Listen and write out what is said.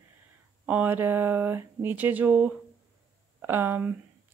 और नीचे जो।